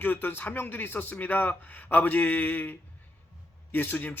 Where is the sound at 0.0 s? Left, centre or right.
Left.